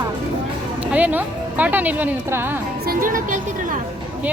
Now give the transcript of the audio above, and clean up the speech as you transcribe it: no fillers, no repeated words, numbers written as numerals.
ಅದೇನು ಕಾಟನ್ ಇಲ್ವಾ ನಿನ್ನ ಹತ್ರ? ಸಂಜೀವಣ್ಣ ಕೇಳ್ತಿದ್ರಲ್ಲ.